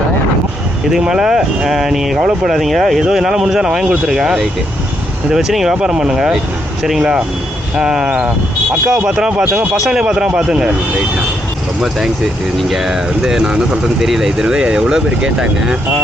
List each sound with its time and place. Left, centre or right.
0.9 s speech: centre
7.8 s speech: centre
9.3 s speech: right
9.8 s speech: centre
10.1 s speech: centre
12.6 s speech: centre